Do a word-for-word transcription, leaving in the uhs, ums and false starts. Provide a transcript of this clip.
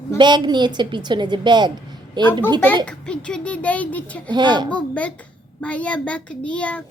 Bag নিয়েছে পিছনে, যে ব্যাগ এর ভিতরে পিছনে দেই দিচ্ছে। হ্যাঁ। আব্বু ব্যাগ, ভাইয়া ব্যাগ দিয়ে।